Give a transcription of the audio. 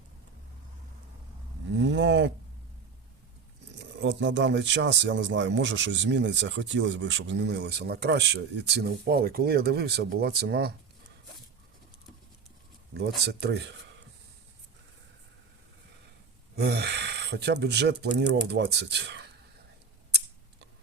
Ну, от на даний час, я не знаю, може, щось зміниться. Хотілося б, щоб змінилося на краще і ціни впали. Коли я дивився, була ціна 23. Ех, хоча бюджет планував 20.